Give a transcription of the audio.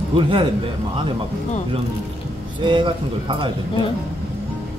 그걸 해야 된대. 막 안에 막 이런 쇠 같은 걸 박아야 된대.